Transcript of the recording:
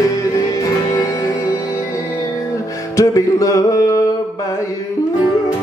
Is to be loved by you.